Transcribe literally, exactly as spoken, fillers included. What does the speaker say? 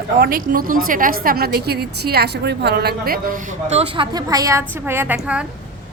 অনেক নতুন সেট আসছে, আমরা দেখিয়ে দিচ্ছি, আশা করি ভালো লাগবে। তো সাথে ভাইয়া আছে, ভাইয়া দেখান।